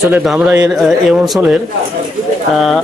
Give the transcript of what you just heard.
আসলে ধামরাইয়ের এই অঞ্চলের।